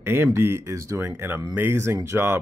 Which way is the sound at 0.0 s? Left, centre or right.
Right.